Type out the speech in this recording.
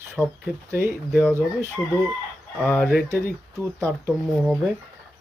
সব ক্ষেত্রেই দেওয়া যাবে, শুধু রেটের একটু তারতম্য হবে।